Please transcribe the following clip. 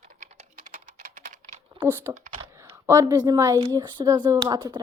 Пусто. Орбіз немає, їх сюди заливати треба.